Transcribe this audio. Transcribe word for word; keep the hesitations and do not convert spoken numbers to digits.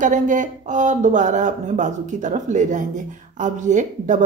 करेंगे और दोबारा अपने बाजू की तरफ ले जाएंगे। अब ये डबल।